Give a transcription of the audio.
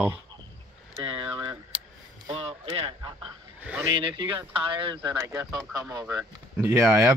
Damn it. Well, yeah. I mean, if you got tires, then I guess I'll come over. Yeah, I have.